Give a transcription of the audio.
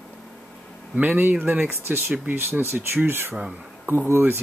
Many Linux distributions to choose from. Google is